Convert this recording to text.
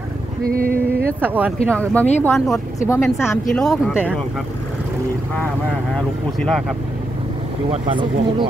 คือสะอ่อนพี่น้องเอ้ย บ่มีบ่อนรถ สิบ่แม่น 3 กิโลพุ้นแต่ พี่น้องครับ มีพามาหาหลวงปู่ศิลาครับ อยู่วัดบ้านหนองบัว สุขหมู่ลู